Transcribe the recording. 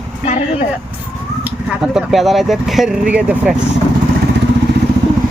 మొత్తం పెదాలు అయితే కర్రీగా అయితే ఫ్రెండ్స్.